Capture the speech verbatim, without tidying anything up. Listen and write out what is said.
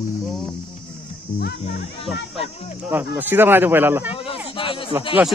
ल ल सिधा बनाइदियो पहिला। ल ल ल।